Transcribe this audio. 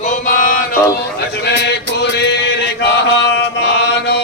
માનો.